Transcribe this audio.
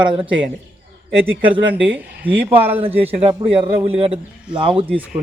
చేయండి. అయితే ఇక్కడ చూడండి, దీపారాధన చేసేటప్పుడు ఎర్ర ఉల్లిగడ్డ లావు తీసుకొని.